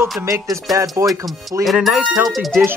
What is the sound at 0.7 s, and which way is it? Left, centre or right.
Music, centre.